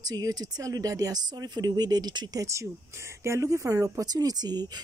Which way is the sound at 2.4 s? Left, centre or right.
Right.